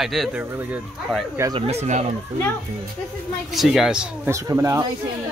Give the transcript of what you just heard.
I did. They're really good. All right, you guys are missing out on the food. No, this is my See you guys. Thanks for coming out.